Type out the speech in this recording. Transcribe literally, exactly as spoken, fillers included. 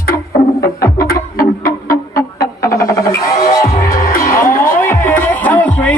Oh yeah, that was crazy.